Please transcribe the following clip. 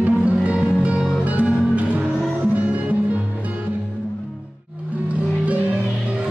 (no speech)